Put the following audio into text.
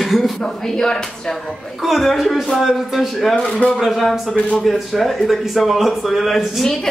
Nowy Jork trzeba było powiedzieć. Kurde, ja się myślałem, że coś. Ja wyobrażałem sobie powietrze i taki samolot sobie leci. Mi.